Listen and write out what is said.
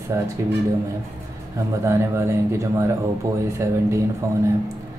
आज की वीडियो में हम बताने वाले हैं कि जो हमारा Oppo A17 phone है।